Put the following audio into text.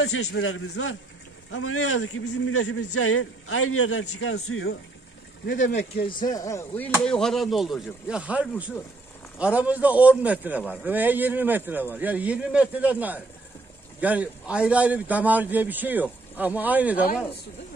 Çeşmelerimiz var. Ama ne yazık ki bizim milletimiz cahil. Aynı yerden çıkan suyu ne demek ki ise illa yukarıdan dolduracak. Ya halbuki aramızda 10 metre var veya 20 metre var. Yani 20 metreden yani ayrı ayrı bir damar diye bir şey yok. Ama aynı damar. Aynı su değil mi?